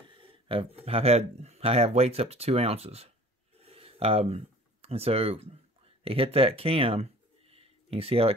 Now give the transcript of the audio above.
I have weights up to 2 ounces. And so they hit that cam. You see how it